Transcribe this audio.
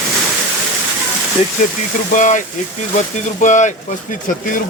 130 रुपये, 31, 32 रुपये, 35, 36 रुपये.